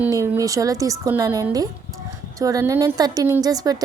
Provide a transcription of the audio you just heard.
మీషోలో తీసుకున్నానండి. చూడండి, నేను 13 ఇంచెస్ పెట్టాను.